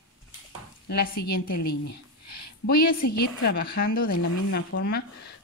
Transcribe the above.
La siguiente línea. Voy a seguir trabajando de la misma forma.